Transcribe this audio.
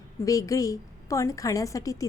वेगळी पण खाण्यासाठी.